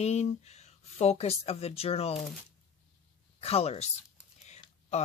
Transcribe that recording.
Focus of the journal colors.